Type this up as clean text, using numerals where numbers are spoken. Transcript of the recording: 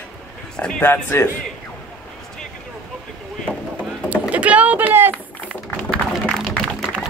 And that's it. The globalists!